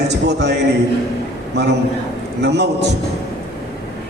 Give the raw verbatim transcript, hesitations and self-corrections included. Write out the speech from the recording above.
నిలిచిపోతాయని మనం నమ్మవచ్చు.